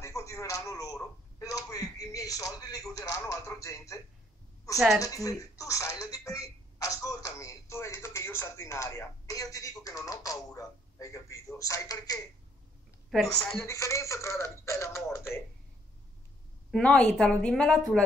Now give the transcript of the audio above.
Continueranno loro e dopo i miei soldi li goderanno altra gente. Tu sai la differenza. Ascoltami, tu hai detto che io salto in aria e io ti dico che non ho paura, hai capito? Sai perché? Tu sai la differenza tra la vita e la morte? No, Italo, dimmela tu la